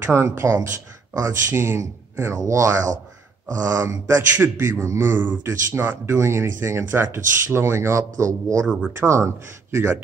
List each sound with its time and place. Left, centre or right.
0.1 s a man's voice: right
5.2 s speech: right
5.5 s a man's voice: right